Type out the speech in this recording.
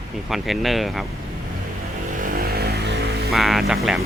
มีคอนเทนเนอร์ครับ มาจากแหลม